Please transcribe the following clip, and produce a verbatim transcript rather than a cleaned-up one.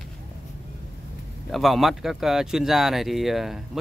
Đã vào mắt các chuyên gia này thì mất.